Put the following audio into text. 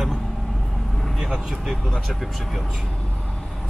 Jechać się tutaj do naczepy przypiąć.